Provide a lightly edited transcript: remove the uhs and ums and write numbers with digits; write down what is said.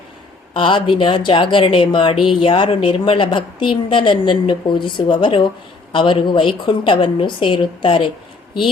ಆ ದಿನ ಜಾಗರಣೆ ಮಾಡಿ ಯಾರು ನಿರ್ಮಲ ಭಕ್ತಿಯಿಂದ ನನ್ನನ್ನು ಪೂಜಿಸುವವರೋ ಅವರು ವೈಕುಂಠವನ್ನು ಸೇರುತ್ತಾರೆ. ಈ.